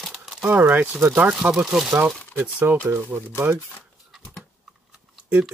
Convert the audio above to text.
Alright, so the DarkKabuto belt itself, the bug, it